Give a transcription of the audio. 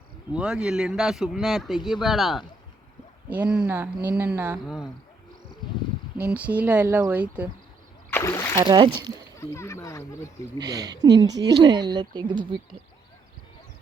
ಹೋಗಿ ಇಲ್ಲಿಂದ, ಸುಮ್ಮನೆ ತೆಗಿಬೇಡ. ಏನನ್ನ? ನಿನ್ನನ್ನು? ಹ್ಞೂ. ನಿನ್ನ ಶೀಲ ಎಲ್ಲ ಹೋಯ್ತು ರಾಜ್. ತೆಗಿಬೇಡ ಅಂದರೆ ತೆಗಿಬೇಡ. ನಿನ್ನ ಶೀಲ ಎಲ್ಲ ತೆಗೆದುಬಿಟ್ಟೆ.